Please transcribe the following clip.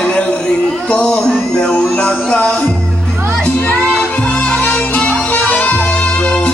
En el rincón de una cantina.